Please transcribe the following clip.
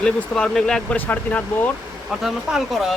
বুঝতে পারবেন এগুলো একবারে 3.5 হাত বহর, অর্থাৎ আপনার পাল করা।